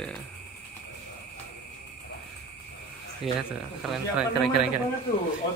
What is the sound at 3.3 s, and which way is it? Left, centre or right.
Speech, centre.